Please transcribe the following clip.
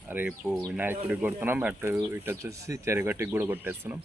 రేపు వినాయకుడికి కొడుతున్నాం, ఇటు వచ్చేసి చెరగట్టికి కూడా కొట్టేస్తున్నాం.